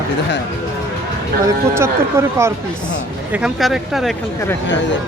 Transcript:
হ্যাঁ। মানে 75 করে পার পিস। এখানকার একটা আর এখানকার একটা।